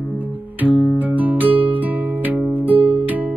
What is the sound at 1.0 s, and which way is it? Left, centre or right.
Music, right.